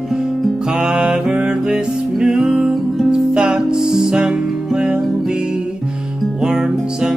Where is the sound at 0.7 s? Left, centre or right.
Centre.